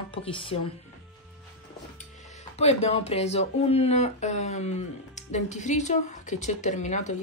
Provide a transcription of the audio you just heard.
Pochissimo. Poi abbiamo preso un dentifricio che ci è terminato.